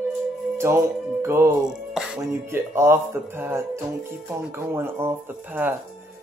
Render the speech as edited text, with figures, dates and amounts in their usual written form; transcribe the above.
Don't go when you get off the path. Don't keep on going off the path.